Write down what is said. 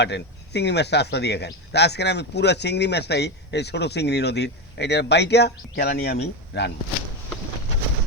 বাটেন, চিংড়ি মাছটা আস্তা দিয়ে খান। তা আজকে আমি পুরো চিংড়ি মাছটাই এই ছোটো চিংড়ি নদীর এইটার বাইটা কেলানি আমি রানবো।